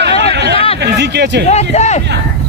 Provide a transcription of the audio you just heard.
Easy catch है।